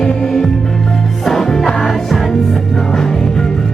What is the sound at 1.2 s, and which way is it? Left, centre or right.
Music, centre.